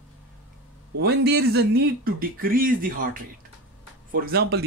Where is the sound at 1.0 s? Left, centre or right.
Right.